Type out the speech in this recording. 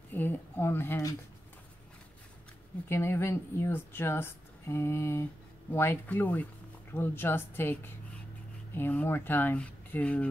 on hand. You can even use just white glue. It will just take more time to